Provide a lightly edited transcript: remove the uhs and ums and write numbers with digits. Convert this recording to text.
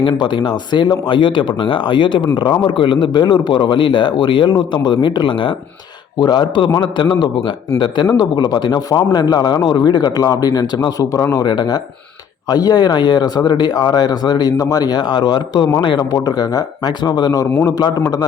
எங்கன்னு பார்த்தீங்கன்னா சேலம் அயோத்தியாப்பட்டினங்க. அயோத்தியாப்பட்டினம் ராமர் கோயிலேருந்து பேலூர் போகிற வழியில் ஒரு 750 மீட்டர்லங்க ஒரு அற்புதமான தென்னந்தோப்புங்க. இந்த தென்னந்தோப்புக்குள்ளே பார்த்தீங்கன்னா ஃபார்ம் லேண்டில் அழகான ஒரு வீடு கட்டலாம் அப்படின்னு நினச்சோம்னா சூப்பரான ஒரு இடங்க. 5000 5000 சதுரடி, 6000 சதுரடி இந்த மாதிரிங்க ஒரு அற்புதமான இடம் போட்டிருக்காங்க. மேக்ஸிமம் பார்த்தீங்கன்னா ஒரு 3 பிளாட் மட்டும் தான்.